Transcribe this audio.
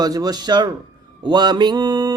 জবর শার, ওয়া মিন।